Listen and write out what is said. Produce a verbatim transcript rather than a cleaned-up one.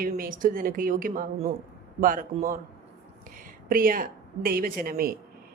ദൈവമേ, സ്തുതി നിനക്ക് യോഗ്യമാകുന്നു. ബാറക്കുമോർ. പ്രിയ ദൈവജനമേ.